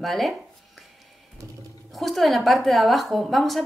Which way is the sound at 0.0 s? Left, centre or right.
Centre.